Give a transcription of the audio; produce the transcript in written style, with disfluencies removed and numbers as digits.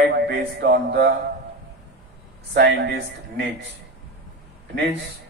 Based on the scientist Nietzsche. Nietzsche.